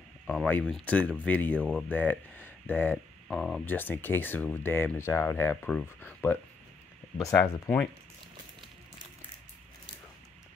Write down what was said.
I even took a video of that just in case if it was damaged, I would have proof. But besides the point.